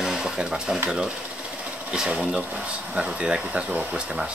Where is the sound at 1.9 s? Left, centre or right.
Centre.